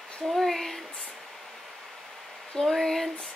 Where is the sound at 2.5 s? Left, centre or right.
Centre.